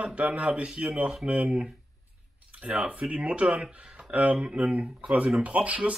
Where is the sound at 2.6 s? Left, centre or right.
Right.